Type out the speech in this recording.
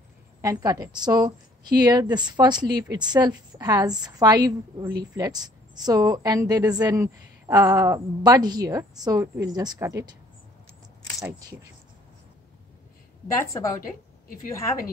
and cut it. So here this first leaf itself has 5 leaflets. So, and there is an bud here, so we'll just cut it right here. That's about it. If you have any